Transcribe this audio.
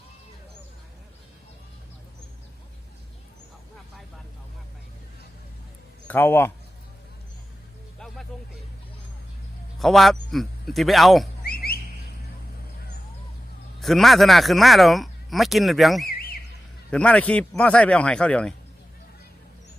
เขาบ่ เรามาส่งติ เขาว่าสิไปเอา ขึ้นมาเถอะนะ ขึ้นมาแล้วมากินเปียง ขึ้นมาแล้วขี่มอไซค์ไปเอาให้เขาเดียวนี่